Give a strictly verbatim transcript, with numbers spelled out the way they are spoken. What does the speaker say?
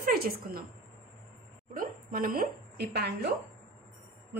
Fry చేసుకుందాం. ఇప్పుడు మనము ఈ ప్యాన్లో.